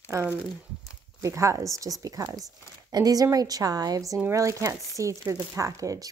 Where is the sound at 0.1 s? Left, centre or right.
Right.